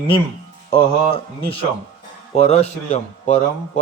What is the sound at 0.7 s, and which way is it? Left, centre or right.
A man's voice, centre.